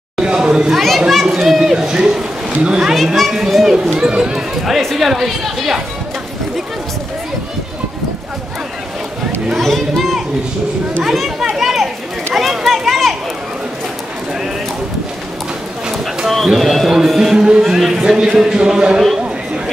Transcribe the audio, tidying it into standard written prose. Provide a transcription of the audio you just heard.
Allez, Patrick! Sinon, il va nous manquer du tout au comptage. Allez, c'est bien, Loris, c'est bien. Allez, Greg, allez! Allez, Greg, allez! Et on attend le déboulé du premier concurrent là-haut.